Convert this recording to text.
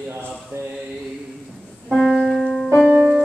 Of faith.